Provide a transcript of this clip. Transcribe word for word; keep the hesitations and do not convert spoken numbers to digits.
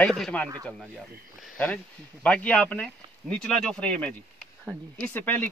ढाई फीट मान के चलना जी आप, है ना जी। बाकी आपने निचला जो फ्रेम है जी, हाँ जी, इससे पहले।